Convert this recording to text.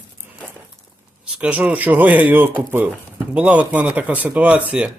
Скажу, чого я його купив. Була от в мене така ситуація.